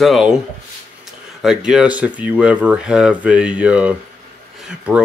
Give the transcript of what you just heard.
So, I guess if you ever have a